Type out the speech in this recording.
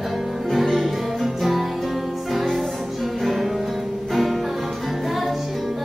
ดี